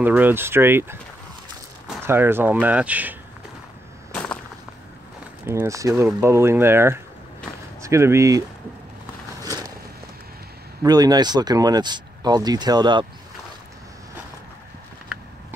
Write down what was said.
The road straight, tires all match. You're gonna see a little bubbling there. It's gonna be really nice looking when it's all detailed up.